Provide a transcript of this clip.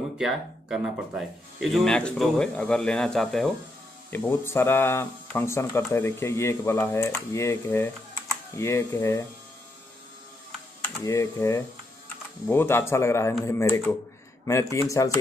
क्या करना पड़ता है। ये जो मैक्स प्रो है, अगर लेना चाहते हो, ये बहुत सारा फंक्शन करता है। देखिए ये एक वाला है, ये एक है, ये एक है, ये एक है। बहुत अच्छा लग रहा है मेरे को। मैंने 3 साल से।